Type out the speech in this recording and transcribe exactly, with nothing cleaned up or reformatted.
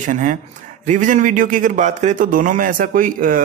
है। Revision video की अगर बात करें तो दोनों में ऐसा कोई।